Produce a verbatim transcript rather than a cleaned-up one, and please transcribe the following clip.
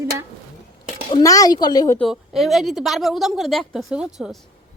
না ই করলে হয়তো এটিতে বারবার উদাম করে দেখতেছে, বুঝছোস?